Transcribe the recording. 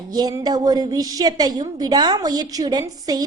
எந்த ஒரு விஷயத்தையும் விடாமுயற்சியுடன் செய்து.